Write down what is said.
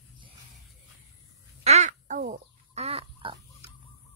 A O A O.